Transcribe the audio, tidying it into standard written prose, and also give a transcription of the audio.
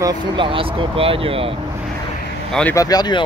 Fin fond de la race campagne. Ah, on n'est pas perdu, hein.